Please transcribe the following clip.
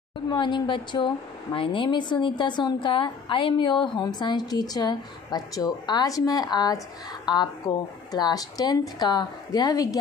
Good morning बच्चों, my name is Sunita Sonkar, I am your home science teacher. बच्चों, आज मैं आपको क्लास 10th का गृह विज्ञान।